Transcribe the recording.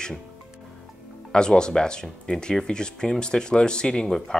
As well, Sebastian, the interior features premium stitched leather seating with power.